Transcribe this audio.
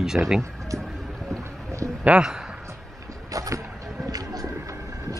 I think. Yeah.